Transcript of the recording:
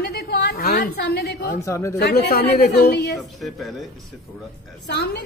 देखो, आन सामने देखो, सामने सब लोग सामने देखो। सबसे पहले इससे थोड़ा सामने।